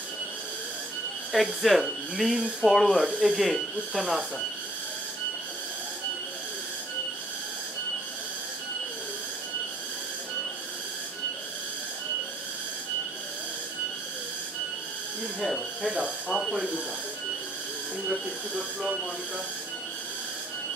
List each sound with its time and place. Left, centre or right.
1.3 s speech: centre
18.0 s speech: centre